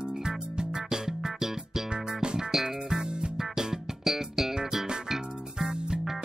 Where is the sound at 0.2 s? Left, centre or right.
Centre.